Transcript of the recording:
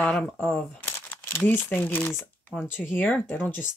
Bottom of these thingies onto here. They don't just